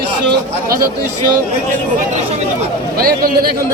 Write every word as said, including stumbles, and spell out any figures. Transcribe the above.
পাঁচ হাজার দুইশো ভাই, এখন দেন, এখন।